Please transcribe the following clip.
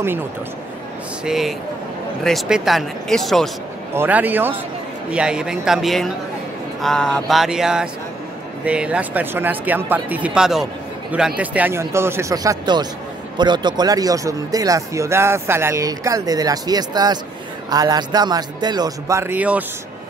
Minutos. Se respetan esos horarios y ahí ven también a varias de las personas que han participado durante este año en todos esos actos protocolarios de la ciudad, al alcalde de las fiestas, a las damas de los barrios.